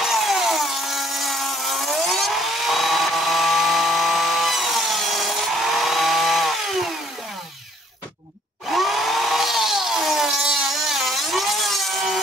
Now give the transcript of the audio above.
(no speech)